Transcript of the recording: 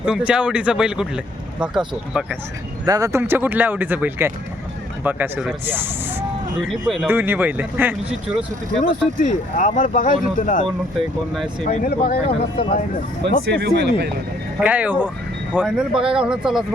तुमच्या आवडीचं बैल कुठलं? बकासूर. बकासूर. दादा, तुमच्या कुठल्या आवडीचं बैल काय? बकासूरच. दोन्ही बैल. दोन्ही बैल. दोन्हीची चुरस होती. चुरस होती, आम्हाला बघायचं होतं ना. कोण होतंय, कोण नाही सेमी. फायनल बघायला. पण सेमी व्हायला पाहिजे. काय हो हो. फायनल बघायला चला.